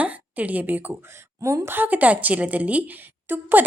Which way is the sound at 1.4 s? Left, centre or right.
Right.